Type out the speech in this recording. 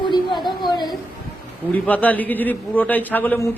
20 পাতা করে। 20 পাতা লিখেছিলি, পুরোটাই ছাগলে মুতে।